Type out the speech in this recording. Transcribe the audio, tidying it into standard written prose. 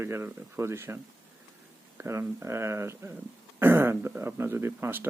Position. কারণ আপনার যদি 5টা।